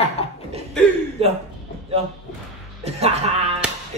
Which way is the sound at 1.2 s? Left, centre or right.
Centre.